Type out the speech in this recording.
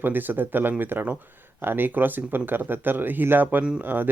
पण दिसत आहेत तलंग मित्रांनो आणि क्रॉसिंग पण करतात. तर हिला आपण.